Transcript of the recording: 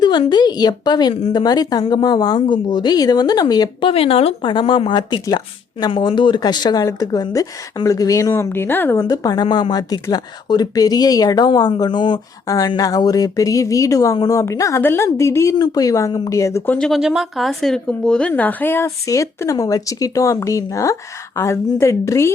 இது வந்து எப்போ இந்த மாதிரி தங்கமாக வாங்கும்போது இதை வந்து நம்ம எப்போ வேணாலும் பணமாக மாற்றிக்கலாம். நம்ம வந்து ஒரு கஷ்ட காலத்துக்கு வந்து நம்மளுக்கு வேணும் அப்படின்னா அதை வந்து பணமாக மாற்றிக்கலாம். ஒரு பெரிய இடம் வாங்கணும், நான் ஒரு பெரிய வீடு வாங்கணும் அப்படின்னா அதெல்லாம் திடீர்னு போய் வாங்க முடியாது. கொஞ்சம் கொஞ்சமாக காசு இருக்கும்போது நகையாக சேர்த்து நம்ம வச்சுக்கிட்டோம் அப்படின்னா அந்த ட்ரீம்.